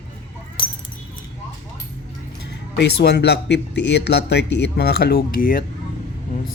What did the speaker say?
Phase 1 Block 58, Lot 38, mga kalugit.